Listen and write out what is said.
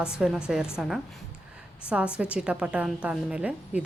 ಸಾಸಿವೆನ ಸೇರಿಸೋಣ. ಸಾಸಿವೆ ಚಿಟಪಟ ಅಂತ ಅಂದಮೇಲೆ.